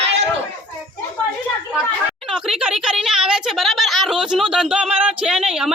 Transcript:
નોકરી કરી કરીને આવે છે, બરાબર? આ રોજનો ધંધો અમારો છે નહીં.